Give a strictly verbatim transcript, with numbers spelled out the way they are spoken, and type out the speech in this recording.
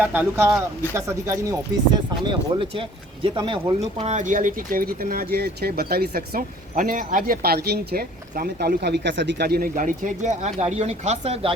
તાલુકા વિકાસ અધિકારીની ઓફિસ છે, સામે હોલ છે, જે તમે હોલનું પણ રિયાલિટી કેવી રીતના જે છે બતાવી શકશો. અને આ જે પાર્કિંગ છે, સામે તાલુકા વિકાસ અધિકારીઓની ગાડી છે, જે આ ગાડીઓની ખાસ ગાડી.